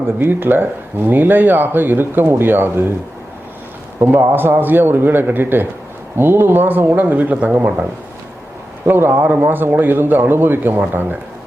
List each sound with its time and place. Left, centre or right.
0.2 s speech: right
4.0 s speech: right
8.9 s speech: right